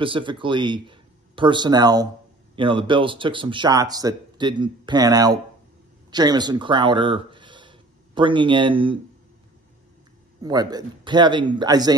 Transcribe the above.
Specifically personnel. You know, the Bills took some shots that didn't pan out. Jamison Crowder, bringing in, having Isaiah